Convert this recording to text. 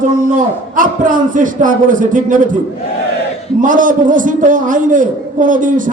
জন্য আপ্রাণ চেষ্টা করেছে, ঠিক নেবে ঠিক? মানব রচিত আইনে কোনোদিন।